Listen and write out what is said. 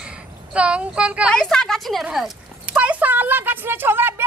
तऽ उ कहलकै पैसा गछने रहै, पैसा अलग गछने छै हमरा।